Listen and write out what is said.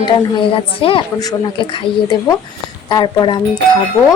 টান হয়ে গেছে, এখন সোনাকে খাইয়ে দেব, তারপর আমি খাবো।